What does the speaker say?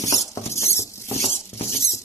(no speech)